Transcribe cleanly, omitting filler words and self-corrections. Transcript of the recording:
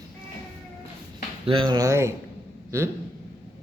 เรื่องอะไร หืม